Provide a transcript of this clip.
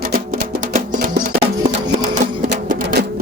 (no speech)